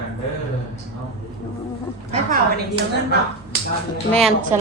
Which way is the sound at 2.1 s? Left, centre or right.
Right.